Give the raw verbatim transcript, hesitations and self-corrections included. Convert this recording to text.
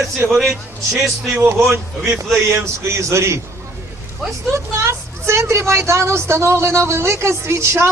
Серці горить чистий вогонь Віфлеємської зорі. Ось тут у нас в центрі Майдану встановлена велика свіча.